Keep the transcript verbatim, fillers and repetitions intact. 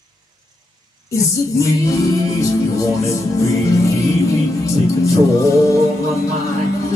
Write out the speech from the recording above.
Is it me? You want it to be me? Take control of my mind.